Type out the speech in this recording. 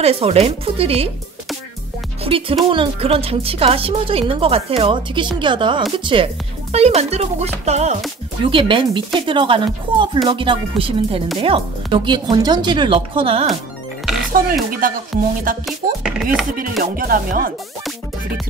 그래서 램프들이 불이 들어오는 그런 장치가 심어져 있는 것 같아요. 되게 신기하다. 그치? 빨리 만들어 보고 싶다. 요게 맨 밑에 들어가는 코어 블럭이라고 보시면 되는데요. 여기에 건전지를 넣거나 이 선을 여기다가 구멍에다 끼고 USB를 연결하면 불이